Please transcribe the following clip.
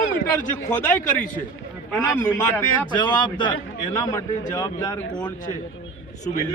Metre જે ખોદાઈ કરી છે એના માટે જવાબદાર કોણ છે? શું?